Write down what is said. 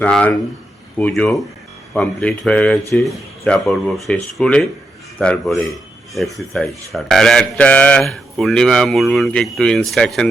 স্নান পুজো কমপ্লিট হয়ে গেছে, চা পর্ব শেষ করে তারপরে এক্সারসাইজ। আর একটা পূর্ণিমা মুনমুনকে একটু ইনস্ট্রাকশন।